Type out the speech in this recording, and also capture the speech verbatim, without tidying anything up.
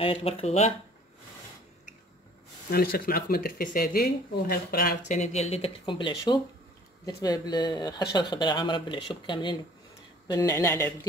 هاي تبارك الله. أنا شاركت معكم هاد الرفيسه هادي، وها الأخرى عاوتاني ديال اللي درت لكم بالعشوب، درت بالحرشه الخضراء عامرة بالعشوب كاملين بالنعناع العبدي.